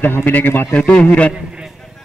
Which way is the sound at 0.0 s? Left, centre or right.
Left.